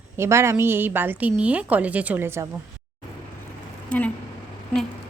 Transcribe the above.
এবার আমি এই বালতি নিয়ে কলেজে চলে যাব। নে নে।